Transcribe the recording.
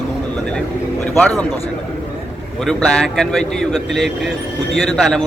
എന്നുള്ളതിൽ ഒരുപാട് സന്തോഷമുണ്ട്. ഒരു black and white യുഗത്തിലേക്ക് പുതിയൊരു തലമുറ.